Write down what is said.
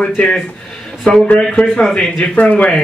Celebrate Christmas in different way.